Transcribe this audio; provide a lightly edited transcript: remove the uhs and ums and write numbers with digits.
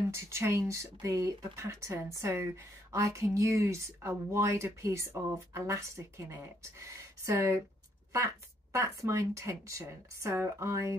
To change the pattern so I can use a wider piece of elastic in it. So that's my intention. So